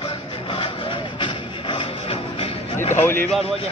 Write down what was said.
ये धौली बार।